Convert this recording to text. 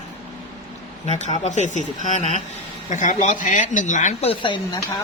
นะครับออฟเซ็ต45 นะครับล้อแท้1 ล้านเปอร์เซ็นต์นะครับ